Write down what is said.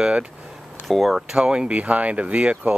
Good for towing behind a vehicle.